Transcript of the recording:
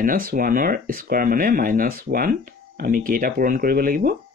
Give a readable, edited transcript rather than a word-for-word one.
Minus ওৱানৰ square মানে -1 আমি কেইটা পূৰণ কৰিব লাগিব?